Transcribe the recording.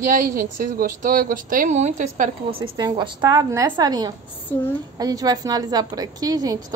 E aí, gente, vocês gostou? Eu gostei muito, eu espero que vocês tenham gostado, né, Sarinha? Sim. A gente vai finalizar por aqui, gente.